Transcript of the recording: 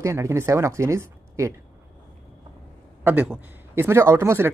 हैं, nitrogen is 7, oxygen is 8। अब देखो इसमें जो आउटरमोस्ट।